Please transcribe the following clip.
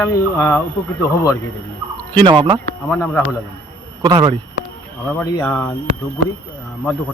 আমি উপকৃত হবো আর কি এটা নিয়ে। কি নাম আপনার? আমার নাম রাহুল আলম। কোথায় বাড়ি? আমার বাড়ি ধূপগুড়ি, মধ্য।